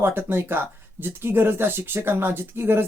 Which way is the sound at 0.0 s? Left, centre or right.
Right.